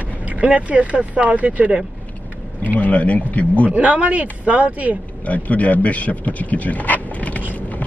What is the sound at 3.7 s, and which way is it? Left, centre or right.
Speech, right.